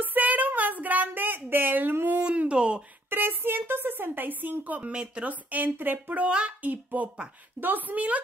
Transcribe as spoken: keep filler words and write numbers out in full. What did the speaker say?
Crucero más grande del mundo, trescientos sesenta y cinco metros entre proa y popa, dos mil.